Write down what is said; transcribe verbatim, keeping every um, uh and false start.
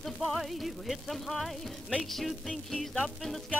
The boy who hits 'em high makes you think he's up in the sky.